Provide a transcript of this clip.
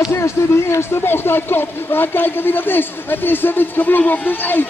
Als eerste die eerste bocht uitkomt. We gaan kijken wie dat is. Het is Wietske Bloemhoff, dus 1,